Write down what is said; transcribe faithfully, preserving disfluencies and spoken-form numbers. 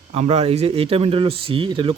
আমরা এই যে এইটা মিনটা হলো সি, এটা হলো।